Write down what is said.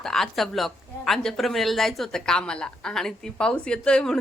आजचा ब्लॉग, आमच्या प्रमिलाला जायचं होतं कामाला आणि ती पाऊस येतोय म्हणून.